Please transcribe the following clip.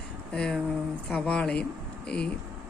സവാളയും ഈ